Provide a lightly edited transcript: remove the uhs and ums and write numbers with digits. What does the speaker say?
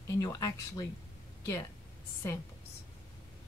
And you'll actually get samples.